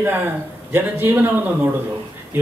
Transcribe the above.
ಜನಜೀವನವನ್ನು ನೋಡಿದ್ರು.